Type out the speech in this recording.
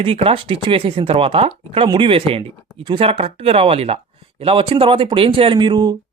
ఇది ఇక్కడ స్టిచ్ వేసేసిన తర్వాత ఇక్కడ ముడి వేసేయండి. ఇది చూసారా, కరెక్ట్గా రావాలి. ఇలా వచ్చిన తర్వాత ఇప్పుడు ఏం చేయాలి మీరు?